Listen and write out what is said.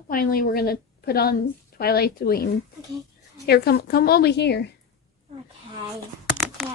Finally, we're gonna put on Twilight's wings. Okay. Here, come over here. Okay. I can't.